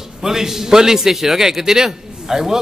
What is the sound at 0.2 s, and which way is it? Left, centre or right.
A man's voice, centre.